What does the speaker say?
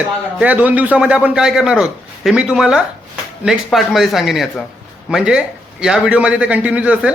त्या 2 दिवसामध्ये आपण काय करणार आहोत हे मी तुम्हाला नेक्स्ट पार्टमध्ये सांगेन याचं. म्हणजे या व्हिडिओमध्ये ते कंटिन्यूच असेल.